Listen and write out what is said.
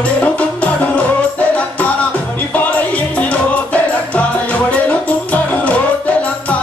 ఎవడేలుతున్నాడు రో తెలంగాణ, ఎవడి పాలయ్యింది రో తెలంగాణ, ఎవడేలుతున్నాడు రో తెలంగాణ.